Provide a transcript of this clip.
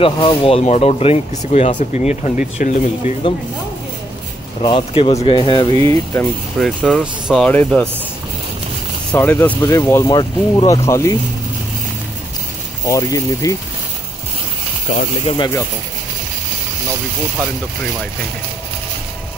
रहा वॉलमार्ट, और ड्रिंक किसी को यहाँ से पीनी है, ठंडी चिल्ड मिलती है एकदम। रात के बज गए हैं अभी टेम्परेचर 10:30, 10:30 बजे वॉलमार्ट पूरा खाली। और ये निधि कार्ड लेकर मैं भी आता हूँ। Now we both are in the frame I think.